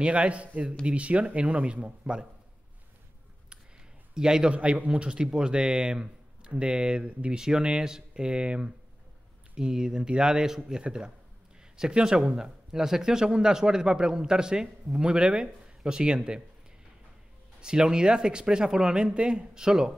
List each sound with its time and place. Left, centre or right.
0.0 s speech: right
4.1 s speech: centre
4.6 s speech: right
6.5 s speech: right
7.3 s speech: centre
9.6 s speech: centre
17.6 s speech: right
19.1 s speech: right
19.6 s speech: centre